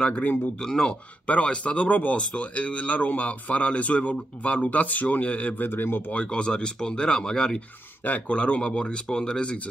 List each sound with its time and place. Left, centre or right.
0.6 s speech: centre
1.2 s speech: left
5.6 s speech: left
6.1 s speech: left
8.0 s speech: left